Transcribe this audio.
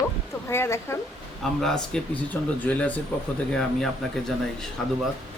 তো ভাইয়া দেখান। আমরা আজকে পিসিচন্দ্র জুয়েলার্সের পক্ষ থেকে আমি আপনাকে জানাই সাধুবাদ।